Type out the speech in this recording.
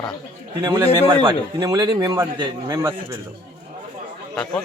তৃণমূলের member party, তৃণমূলেরই member, যে মেম্বারশিপের লোক। তারপর?